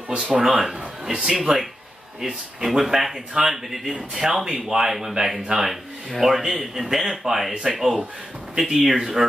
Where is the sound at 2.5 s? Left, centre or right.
Centre.